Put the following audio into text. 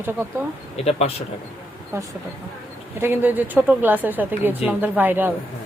এটা কত? এটা 500 টাকা। 500 টাকা। এটা কিন্তু এই যে ছোট গ্লাসের সাথে গিয়েছিল আমাদের ভাইরাল।